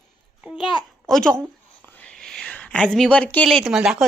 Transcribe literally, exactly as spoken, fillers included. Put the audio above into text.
ओ चो, आज मी वर्क केलंय, तुम्हाला दाखव.